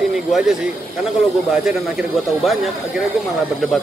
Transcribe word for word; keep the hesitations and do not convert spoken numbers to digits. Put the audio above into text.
Ini gue aja sih, karena kalau gue baca dan akhirnya gue tahu banyak, akhirnya gue malah berdebat.